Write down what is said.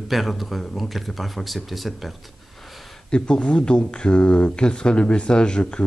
Perdre, bon, quelque part, il faut accepter cette perte. Et pour vous, donc, quel serait le message que